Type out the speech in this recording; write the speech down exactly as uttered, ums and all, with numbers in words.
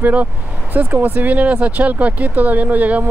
Pero pues es como si vinieras a Chalco. Aquí todavía no llegamos.